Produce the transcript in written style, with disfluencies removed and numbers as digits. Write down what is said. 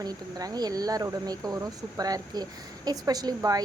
பண்ணிட்டு இருந்தாங்க. எல்லாரோட மேக் ஓவரும் சூப்பராக இருக்குது. எஸ்பெஷலி பாய்.